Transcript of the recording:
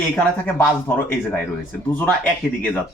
এখানে থাকে, বাস ধরো এই জায়গায় রয়েছে, দুজনা একই দিকে যাচ্ছে।